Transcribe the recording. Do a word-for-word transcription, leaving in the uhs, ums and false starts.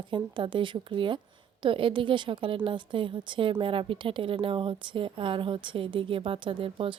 রাখেন তাতেই শুক্রিয়া। তো এদিকে সকালের নাস্তায় হচ্ছে মেরা পিঠা টেলে নেওয়া হচ্ছে, আর হচ্ছে এদিকে বাচ্চাদের।